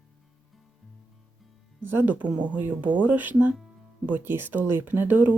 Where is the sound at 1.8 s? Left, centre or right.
Right.